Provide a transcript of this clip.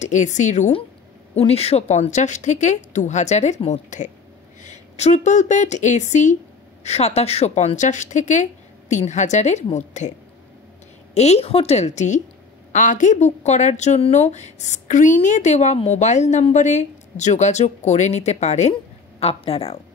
AC room 1950 থেকে 2000-এর মধ্যে, triple bed AC 2750 থেকে 3000-এর মধ্যে। এই হোটেলটি আগে বুক করার জন্য স্ক্রিনে দেওয়া মোবাইল নম্বরে যোগাযোগ করে নিতে পারেন আপনারাও।